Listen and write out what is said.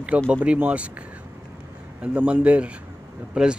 Of Babri Mosque and the Mandir, the